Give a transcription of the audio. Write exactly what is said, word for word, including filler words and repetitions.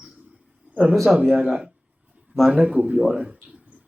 အဲ့တော့မြတ်စွာဘုရားကမာရ်နတ်ကိုပြောတယ်။